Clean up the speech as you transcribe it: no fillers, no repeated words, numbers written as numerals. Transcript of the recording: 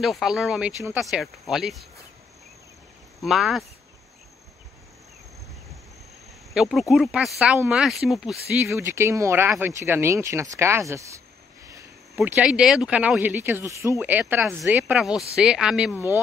Eu falo normalmente não tá certo, olha isso. Mas eu procuro passar o máximo possível de quem morava antigamente nas casas, porque a ideia do canal Relíquias do Sul é trazer para você a memória.